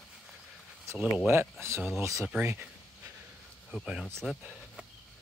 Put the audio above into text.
It's a little wet, so a little slippery. Hope I don't slip.